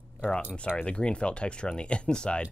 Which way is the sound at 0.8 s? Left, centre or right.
Left.